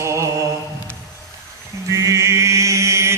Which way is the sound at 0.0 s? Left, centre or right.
Right.